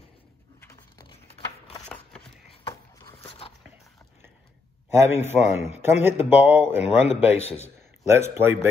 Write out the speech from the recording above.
Having fun. Come hit the ball and run the bases. Let's play baseball.